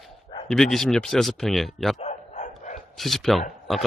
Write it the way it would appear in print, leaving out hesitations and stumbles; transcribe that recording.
226평에 약 70평, 아까.